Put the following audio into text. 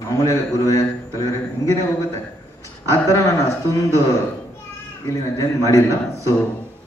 ಮಾಮೂಲಿ ಗುರುವೇ ತಲೆವರೆ ಹಿಂಗೇನೆ ಹೋಗುತ್ತೆ. ಆ ಥರ ನಾನು ಅಷ್ಟೊಂದು ಇಲ್ಲಿ ನಾನು ಜರ್ನಿ ಮಾಡಿಲ್ಲ. ಸೊ.